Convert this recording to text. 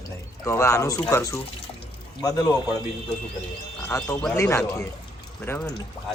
તો હવે આનું શું કરશું? બદલવો પડે, બીજું તો શું કરીએ? આ તો બદલી નાખીએ, બરાબર ને?